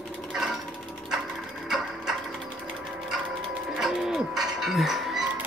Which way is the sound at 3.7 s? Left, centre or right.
Centre.